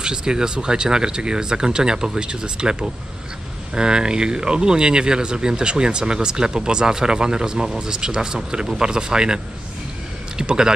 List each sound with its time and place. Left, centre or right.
0.0 s speech: centre